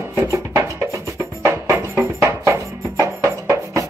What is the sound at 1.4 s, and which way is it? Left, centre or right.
Music, right.